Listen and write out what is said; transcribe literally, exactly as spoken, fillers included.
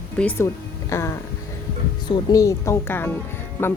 ปุ๋ยสูตร สูตรนี้ต้องการบำ